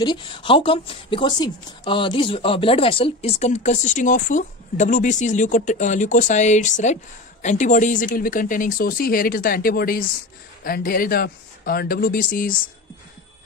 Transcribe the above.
How come? Because see, this blood vessel is consisting of WBCs, leukocytes, right? Antibodies it will be containing. So see, here it is the antibodies, and here is the WBCs.